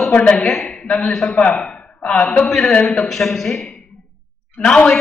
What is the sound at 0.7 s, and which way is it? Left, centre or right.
Speech, left.